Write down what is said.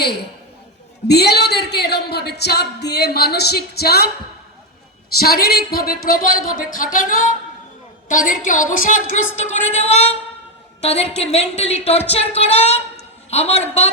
বিএলওদেরকে এরম ভাবে চাপ দিয়ে, মানসিক চাপ, শারীরিকভাবে প্রবলভাবে খাটানো, তাদেরকে অবসাদগ্রস্ত করে দেওয়া, তাদেরকে মেন্টালি টর্চার করা, আমার।